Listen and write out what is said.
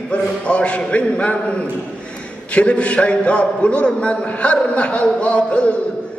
Bir oshig'ingman, kelib shaydo bo'lurman har mahal vodil.